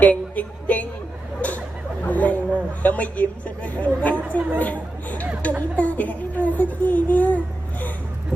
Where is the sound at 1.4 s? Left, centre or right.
Left.